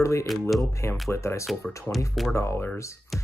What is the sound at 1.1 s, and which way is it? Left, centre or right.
Speech, left.